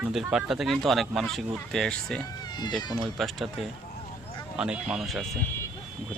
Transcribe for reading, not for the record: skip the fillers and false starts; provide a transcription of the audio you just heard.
নদীর পাড়টাতে কিন্তু অনেক মানুষই ঘুরতে আসছে। দেখুন ওই পাশটাতে অনেক মানুষ আছে ঘুরে।